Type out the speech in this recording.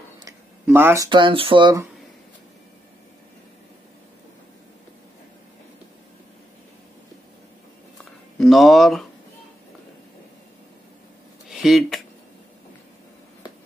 Mass transfer nor heat.